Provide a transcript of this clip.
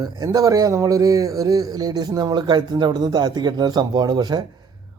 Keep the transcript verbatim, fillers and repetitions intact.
എന്താ പറയുക, നമ്മളൊരു ഒരു ലേഡീസിനെ നമ്മൾ കഴുത്തിന്റെ അവിടെ നിന്ന് താഴ്ത്തി കെട്ടുന്ന ഒരു സംഭവമാണ്. പക്ഷേ.